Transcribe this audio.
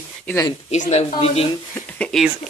Is now digging. Is.